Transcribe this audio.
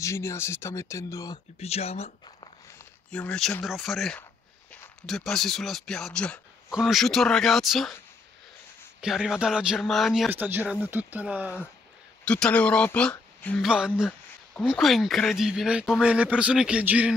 Virginia si sta mettendo il pigiama, io invece andrò a fare due passi sulla spiaggia. Ho conosciuto un ragazzo che arriva dalla Germania e sta girando tutta l'Europa in van. Comunque è incredibile come le persone che girino.